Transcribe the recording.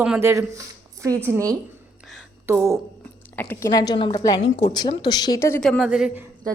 আমাদের ফ্রিজ নেই, তো একটা কেনার জন্য আমরা প্ল্যানিং করছিলাম। তো সেটা যদি আমাদের।